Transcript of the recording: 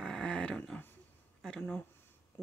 I don't know. I don't know.